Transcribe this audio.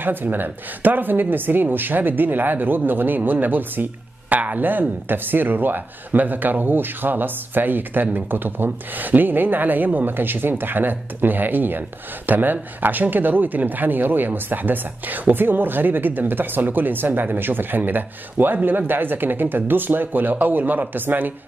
في المنام. تعرف ان ابن سيرين والشهاب الدين العابر وابن غنيم والنابلسي أعلام تفسير الرؤى ما ذكرهوش خالص في أي كتاب من كتبهم. ليه؟ لأن على أيامهم ما كانش فيه امتحانات نهائيا، تمام؟ عشان كده رؤية الامتحان هي رؤية مستحدثة، وفي أمور غريبة جدا بتحصل لكل إنسان بعد ما يشوف الحلم ده. وقبل ما أبدأ عايزك إنك أنت تدوس like، ولو أول مرة بتسمعني.